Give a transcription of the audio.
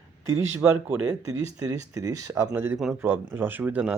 30 বার করে 30 30 30, আপনার যদি কোনো অসুবিধা না।